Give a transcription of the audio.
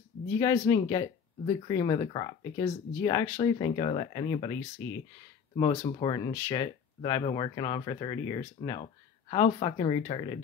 You guys didn't get the cream of the crop, because do you actually think I would let anybody see the most important shit that I've been working on for 30 years? No. How fucking retarded.